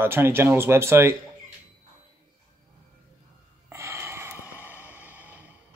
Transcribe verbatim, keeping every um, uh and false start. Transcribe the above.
Attorney General's website.